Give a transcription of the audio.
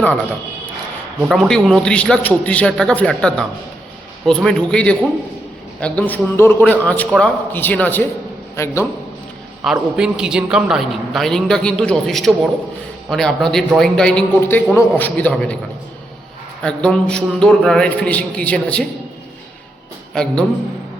আলাদা। মোটামুটি 29,36,000 টাকা ফ্ল্যাটটার দাম। প্রথমে ঢুকেই দেখুন, একদম সুন্দর করে আঁচ করা কিচেন আছে একদম, আর open kitchen cum dining. ডাইনিংটা কিন্তু যথেষ্ট বড়, মানে আপনাদের ড্রয়িং ডাইনিং করতে কোনো অসুবিধা হবে না এখানে। একদম সুন্দর granite finishing kitchen আছে একদম।